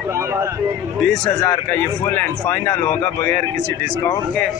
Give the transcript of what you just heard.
20,000 का ये full and final होगा बगैर किसी डिस्काउंट के।